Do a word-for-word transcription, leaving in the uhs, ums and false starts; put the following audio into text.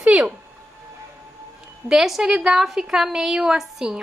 Fio. Deixa ele dar, ficar meio assim,